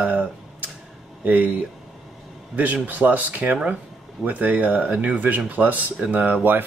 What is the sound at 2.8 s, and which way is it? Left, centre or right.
Speech, right.